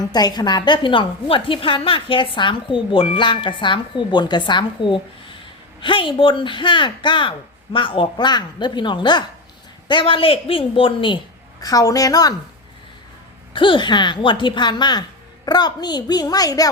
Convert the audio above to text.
ใจขนาดเด้อพี่น้อง งวดที่ผ่านมาแค่สามคู่บน ล่างกับสามคู่ บนกับสามคู่ ให้บน 59 มาออกล่างเด้อพี่น้องเด้อ แต่ว่าเลขวิ่งบนนี่ เข้าแน่นอน คือ 5 งวดที่ผ่านมา รอบนี้วิ่งมาอีกแล้ว